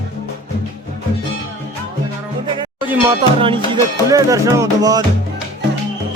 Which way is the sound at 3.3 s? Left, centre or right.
Right.